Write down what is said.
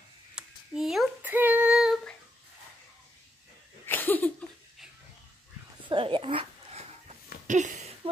YouTube. So yeah.